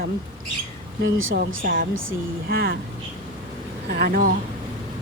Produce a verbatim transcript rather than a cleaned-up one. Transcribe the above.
หนึ่งสองสามสี่ห้า หาหนอ